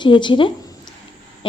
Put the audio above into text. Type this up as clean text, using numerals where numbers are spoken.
ছিঁড়ে ছিঁড়ে।